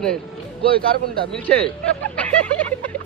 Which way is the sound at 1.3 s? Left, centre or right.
Centre.